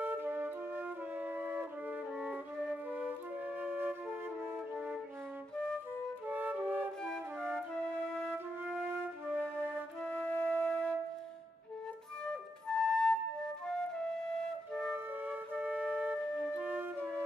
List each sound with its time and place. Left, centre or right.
0.0 s music: right
6.2 s flute: right
7.0 s flute: centre
8.8 s music: right
10.0 s music: left
12.3 s flute: centre
15.1 s music: right
16.6 s flute: right